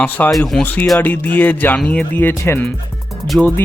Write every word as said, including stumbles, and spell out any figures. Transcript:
ভাষায় হুঁশিয়ারি দিয়ে জানিয়ে দিয়েছেন, যদি।